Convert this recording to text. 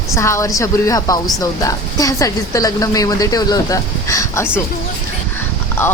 6 वर्षापूर्वी हा पाऊस नव्हता, त्यासाठीच तर लग्न मेमध्ये ठेवलं होतं. असो.